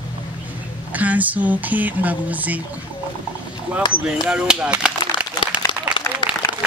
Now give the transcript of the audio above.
Kansooke mbabuuzeeko. Twakuba engalo nga.